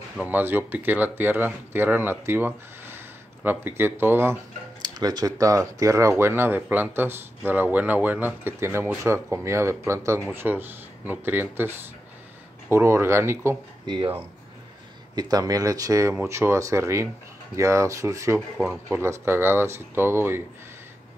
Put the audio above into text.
Nomás yo piqué la tierra, tierra nativa, la piqué toda, le eché tierra buena de plantas, de la buena buena, que tiene mucha comida de plantas, muchos nutrientes, puro orgánico. Y también le eché mucho aserrín ya sucio con, pues, las cagadas y todo. Y